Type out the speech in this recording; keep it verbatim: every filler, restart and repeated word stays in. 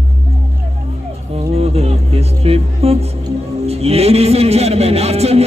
All the history books. Ladies and gentlemen, after.